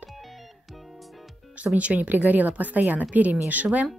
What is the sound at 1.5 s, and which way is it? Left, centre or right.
Speech, right.